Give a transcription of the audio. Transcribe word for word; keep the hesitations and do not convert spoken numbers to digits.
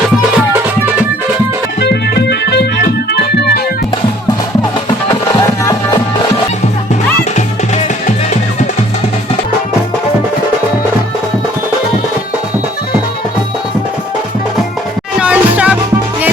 Non stop.